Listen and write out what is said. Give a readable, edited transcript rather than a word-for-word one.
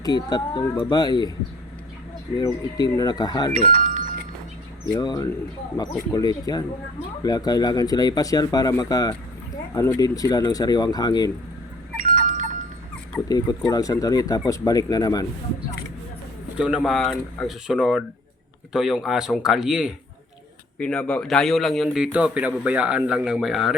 Tatlong babae. Merong itim na nakahalo. Yon, makukulit yan. Kaya kailangan sila ipasyal para maka ano din sila ng sariwang hangin. Ikot-ikot ko lang sandali tapos balik na naman. Ito naman ang susunod. Ito yung asong kalye. Dayo lang yun dito, pinababayaan lang ng may-ari.